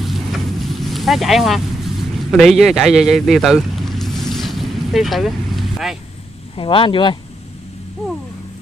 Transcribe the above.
Nó chạy không à? Nó đi chứ chạy vậy đi từ. Đi từ. Đây. Hay quá anh Vui ơi.